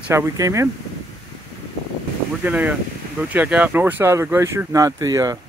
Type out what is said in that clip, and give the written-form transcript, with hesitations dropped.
That's how we came in. We're gonna go check out north side of the glacier, not the